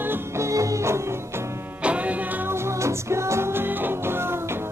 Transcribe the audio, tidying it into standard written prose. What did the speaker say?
Find out what's going on.